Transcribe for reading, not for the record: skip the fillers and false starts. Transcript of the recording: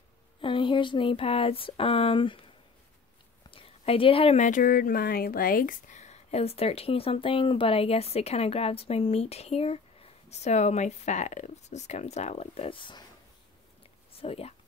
And here's knee pads. I did have to measure my legs. It was 13 something, but I guess it kind of grabs my meat here. So my fat just comes out like this. So yeah.